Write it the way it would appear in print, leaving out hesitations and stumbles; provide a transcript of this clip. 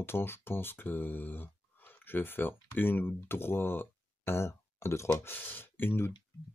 Longtemps, je pense que je vais faire une ou trois, 1, 1, 2, 3, une ou